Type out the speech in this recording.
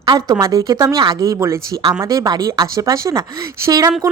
আর তোমাদেরকে তো আমি আগেই বলেছি, আমাদের বাড়ির আশেপাশে না সেইরকম কোনো